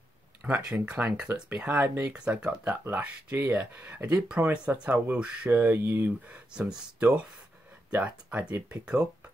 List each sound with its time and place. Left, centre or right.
0.4 s speech: right
1.7 s speech: right
2.1 s speech: centre
3.3 s speech: right
5.5 s speech: right
7.0 s speech: centre